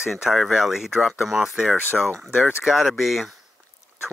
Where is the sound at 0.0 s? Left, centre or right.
Centre.